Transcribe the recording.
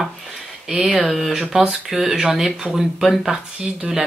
Et je pense que j'en ai pour une bonne partie de la